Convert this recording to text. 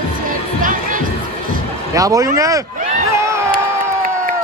Jawohl, Junge! Ja!